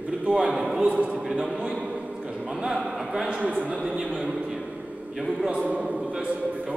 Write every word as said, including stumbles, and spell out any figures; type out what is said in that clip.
Виртуальной плоскости передо мной, скажем, она оканчивается на длине моей руки. Я выбрасываю руку, пытаюсь атаковать.